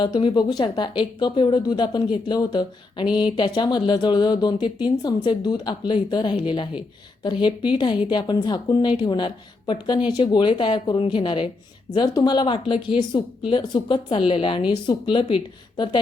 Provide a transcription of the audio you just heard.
तुम्ही बघू शकता 1 कप एवढं दूध आपण घेतलं होतं आणि त्याच्यामधलं जवळजवळ 2 ते 3 चमचे दूध आपलं इथं राहिलेलं आहे. तर हे पीठ आहे ते आपण झाकून नाही ठेवणार, पटकन ह्याचे गोळे तयार करून घेणार आहे. जर तुम्हाला वाटलं की हे सुकत चाललेलं आहे आणि सुकलं पीठ, तर